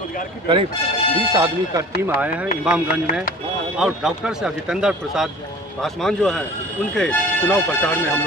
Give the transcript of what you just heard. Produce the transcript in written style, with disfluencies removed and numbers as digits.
करीब 20 आदमी का टीम आए हैं इमामगंज में और डॉक्टर साहब जितेंद्र प्रसाद पासवान जो है उनके चुनाव प्रचार में हम।